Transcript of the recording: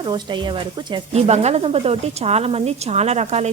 Roast అయ్యే వరకు చేస్తాను. ఈ బంగాళదుంపతోటి చాలా మంది చాలా రకాల.